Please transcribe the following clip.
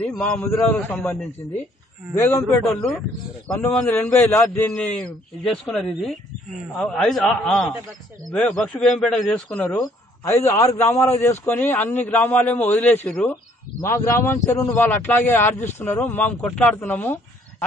మా ముదిరాజులకు సంబంధించింది. బేగంపేట వాళ్ళు 1980లో దీన్ని చేసుకున్నారు. ఇది బక్షి బేగంపేటకు చేసుకున్నారు. 5-6 గ్రామాలకు చేసుకుని అన్ని గ్రామాలేమో వదిలేసిర్రు. మా గ్రామాన్ని చెరువును వాళ్ళు అట్లాగే ఆర్జిస్తున్నారు. మేము కొట్లాడుతున్నాము.